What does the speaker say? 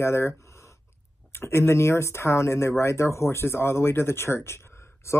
Together in the nearest town, and they ride their horses all the way to the church. So